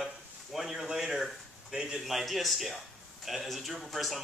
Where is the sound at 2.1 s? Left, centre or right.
Centre.